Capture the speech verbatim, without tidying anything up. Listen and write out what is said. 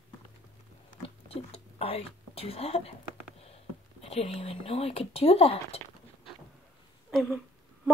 Did I do that? I didn't even know I could do that. I'm a